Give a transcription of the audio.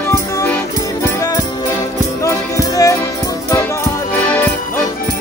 Todos os imigrantes, nós queremos vos saudar. Nós.